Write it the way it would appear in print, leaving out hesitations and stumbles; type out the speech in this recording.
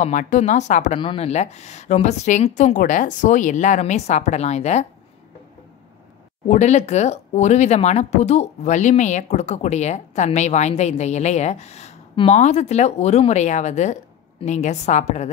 மட்டும்தான் சாப்பிடணும்னு இல்லை, ரொம்ப ஸ்ட்ரென்த்தும் கூட. ஸோ எல்லாருமே சாப்பிடலாம் இதை. உடலுக்கு ஒரு விதமான புது வலிமையை கொடுக்கக்கூடிய தன்மை வாய்ந்த இந்த இலையை மாதத்தில் ஒரு முறையாவது நீங்கள் சாப்பிட்றது.